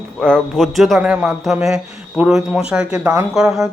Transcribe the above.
ভোজ্যদানের মাধ্যমে পুরোহিত মশাইকে দান করা হয়।